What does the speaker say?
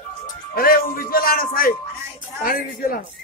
अरे, वो विजुअल आणा साई। पाणी विजुअल आणा।